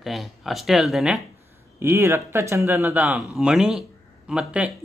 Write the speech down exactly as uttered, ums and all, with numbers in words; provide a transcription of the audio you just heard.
ಅಷ್ಟೇ ಅಲ್ಲದೆ ಈ ರಕ್ತಚಂದನದ ಮಣಿ ಮತ್ತು.